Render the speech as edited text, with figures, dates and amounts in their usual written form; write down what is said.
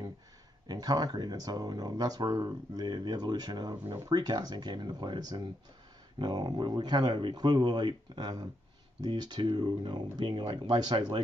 in concrete. And so, that's where the evolution of, precasting came into place. And, we kind of equivalate these two, being like life-size